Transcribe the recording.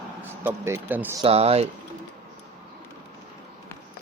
สต็อปเบรกด้านซ้าย